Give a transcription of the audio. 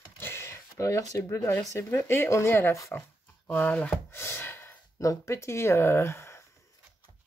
Derrière c'est bleu, derrière c'est bleu. Et on est à la fin. Voilà. Donc petit.